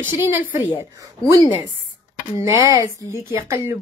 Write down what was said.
20000 ريال. والناس اللي كيقلبوا.